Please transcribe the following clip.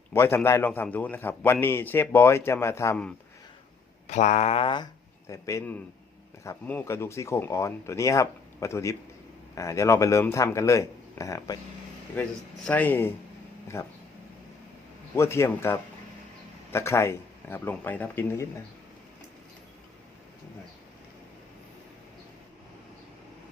บอยทำได้ลองทำดูนะครับ วันนี้เชฟบอยจะมาทำ ผลาแต่เป็น นะครับหมูกระดูกซี่โครงอ่อนตัวนี้ครับวัตถุดิบเดี๋ยวเราไปเริ่มทำกันเลยนะฮะไป ก็จะใส่นะครับ หัวเทียมกับ ตะไคร้นะครับลงไปรับกินนิดนะ